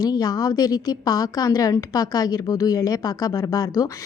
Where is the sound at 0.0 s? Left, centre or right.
Left.